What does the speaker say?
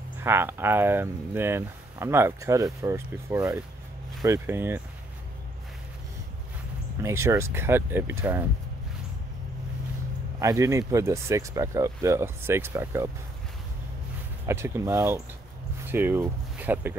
Then I might have cut it first before I spray paint it. Make sure it's cut every time. I do need to put the stakes back up. The stakes back up. I took them out to cut the